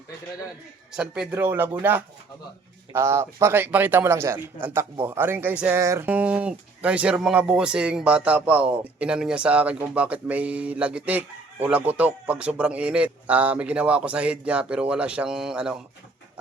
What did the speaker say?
Pedro doon. San Pedro, Laguna. Pakita mo lang, sir, ang takbo. Arin kay sir. Kay sir mga bossing, bata pa oh. Inano niya sa akin kung bakit may lagitik o lagutok pag sobrang init. May ginawa ko sa head niya pero wala siyang ano.